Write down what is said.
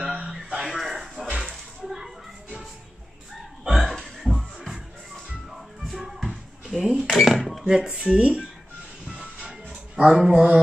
Okay, let's see. Paano mo?